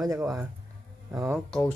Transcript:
Nha các bạn. Đó, câu.